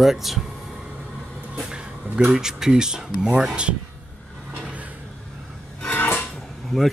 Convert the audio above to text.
Correct. I've got each piece marked. I'm